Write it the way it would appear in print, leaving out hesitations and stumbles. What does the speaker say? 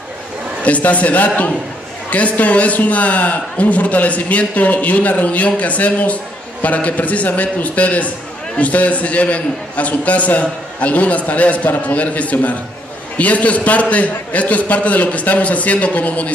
Está Sedatu, que esto es un fortalecimiento y una reunión que hacemos para que precisamente ustedes se lleven a su casa algunas tareas para poder gestionar. Y esto es parte de lo que estamos haciendo como municipio.